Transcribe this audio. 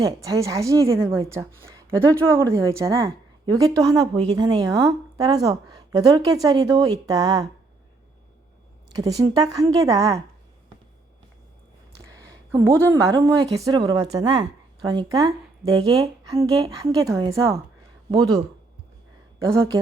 자기 자신이 되는 거 있죠. 8조각으로 되어 있잖아. 요게 또 하나 보이긴 하네요. 따라서 8개짜리도 있다. 그 대신 딱 한 개다. 그럼 모든 마루모의 개수를 물어봤잖아. 그러니까 4개, 1개, 1개 더해서 모두 6개.